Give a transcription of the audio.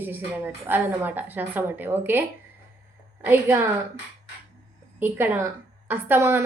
చేసేసారు అన్నట్టు. అదన్నమాట శాస్త్రం అంటే. ఓకే, ఇక ఇక్కడ అస్తమాన.